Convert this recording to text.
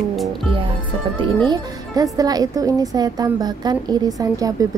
Ya, seperti ini. Dan setelah itu ini saya tambahkan irisan cabai.